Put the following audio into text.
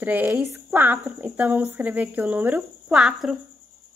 3, 4. Então, vamos escrever aqui o número 4.